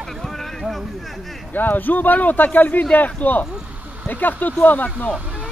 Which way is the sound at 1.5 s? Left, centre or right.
Left.